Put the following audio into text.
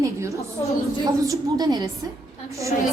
Ne diyoruz? Havuzcuk. Havuzcuk burada neresi? Şurası.